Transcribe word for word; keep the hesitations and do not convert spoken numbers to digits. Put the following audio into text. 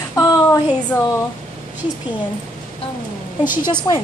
Oh, Hazel, she's peeing. Oh. And she just went.